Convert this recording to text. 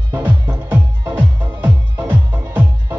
(no speech)